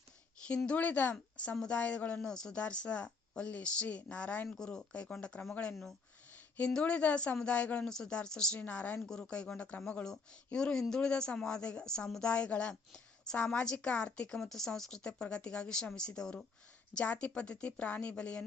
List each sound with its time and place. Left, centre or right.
0.4 s a woman's voice: centre
8.6 s speech: left
9.0 s a woman's voice: centre